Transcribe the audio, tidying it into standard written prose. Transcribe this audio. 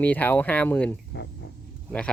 มีเทา50,000 ครับ นะครับ